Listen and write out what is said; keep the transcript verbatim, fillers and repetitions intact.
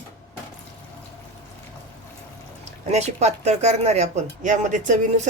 आणि अशी पातळ करणार आहे आपण. यामध्ये चवीनुसार.